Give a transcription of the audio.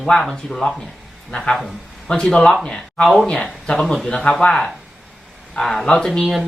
ว่าบัญชีโดนล็อกเนี่ยนะครับผมบัญชีโดนล็อกเนี่ยเขาเนี่ยจะกำหนดอยู่นะครับว่า เราจะมีเงิน